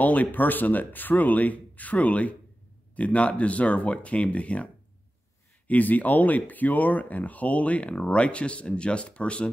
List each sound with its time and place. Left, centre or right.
0.0 s speech: left
5.7 s speech: left